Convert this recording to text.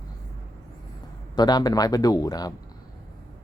ตัวด้ามเป็นไม้ประดู่นะครับ